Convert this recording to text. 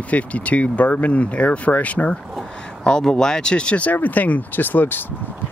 52 bourbon air freshener. All the latches, just everything just looks.